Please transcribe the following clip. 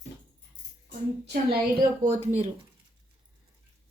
కొంచెం లైట్గా కొత్తిమీర.